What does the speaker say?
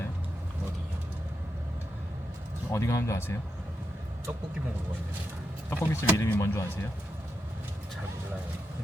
어디요? 어디 가는 줄 아세요? 떡볶이 먹으러 가야 됩니다. 떡볶이집 이름이 뭔 줄 아세요? 잘 몰라요.